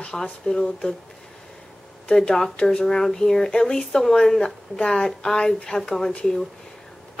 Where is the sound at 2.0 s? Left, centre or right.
Centre.